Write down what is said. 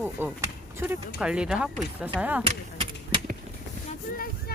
출입 관리를 하고 있어서요.